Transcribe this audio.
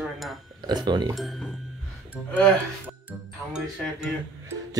Right now. That's funny. How many should I do?